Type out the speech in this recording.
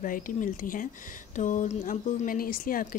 Variety मिलती है। तो अब मैंने इसलिए आपके